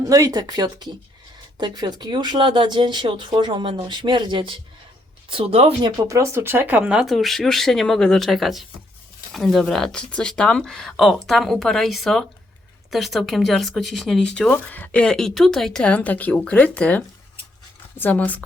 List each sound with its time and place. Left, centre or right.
0.0 s speech: right
6.1 s speech: right; by 7.0 s centre
7.0 s speech: centre
14.5 s speech: left; by 15.8 s centre
15.8 s a woman's voice: centre